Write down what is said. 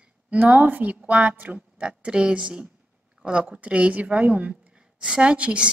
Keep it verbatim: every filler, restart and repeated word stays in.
nove e quatro dá treze. Coloco três e vai um. sete e